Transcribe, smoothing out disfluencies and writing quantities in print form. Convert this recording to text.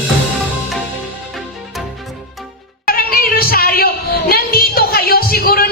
Barangay Rosario, nandito kayo siguro.